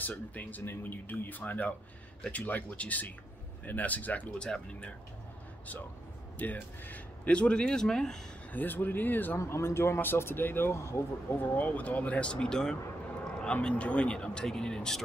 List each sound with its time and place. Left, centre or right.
0.0 s speech: centre
6.3 s speech: left
8.5 s speech: left
11.3 s speech: left